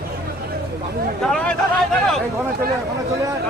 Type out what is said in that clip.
দাঁড়ায় দাঁড়ায় দাঁড়াও।